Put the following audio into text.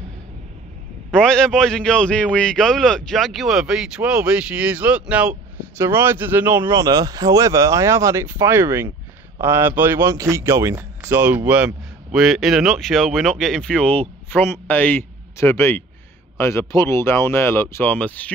Right then, boys and girls, here we go. Look, Jaguar V12, here she is. Look, now, it's arrived as a non-runner. However, I have had it firing, but it won't keep going. So, we're in a nutshell, we're not getting fuel from A to B. There's a puddle down there, look, so I'm assuming